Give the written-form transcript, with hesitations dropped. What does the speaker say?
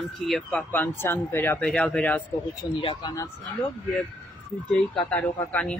Եւ պահպանության վերաբերյալ վերահսկողություն իրականացնելով եւ բյուջեի կատարողականի։